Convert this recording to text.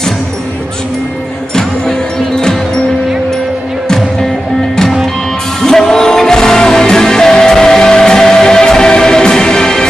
Hold on to me.